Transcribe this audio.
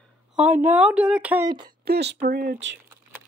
I now dedicate this bridge.